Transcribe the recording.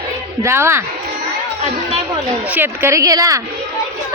जावा. अजून नाही बोलवलं. शेतकरी गेला.